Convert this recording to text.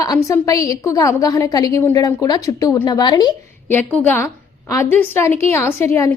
అంశంపై ఎక్కువగా అవగాహన కలిగి ఉండడం కూడా చుట్టూ ఉన్న వారిని ఎక్కువగా అదృష్టానికి, ఆశ్చర్యానికి.